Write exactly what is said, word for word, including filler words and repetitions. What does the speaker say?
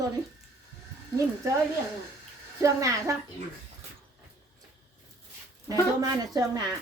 น ยิ้มเจ้ยเลี้ยงเชื่องหน้าครับ แม่โทรมาน่ะเชื่องหน้า